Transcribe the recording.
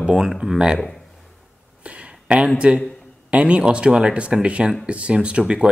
Bone marrow. And any osteomyelitis condition, it seems to be quite